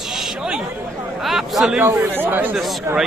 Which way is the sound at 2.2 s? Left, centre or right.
Right.